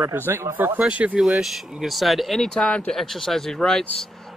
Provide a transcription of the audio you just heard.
Represent you before question if you wish. You can decide at any time to exercise these rights.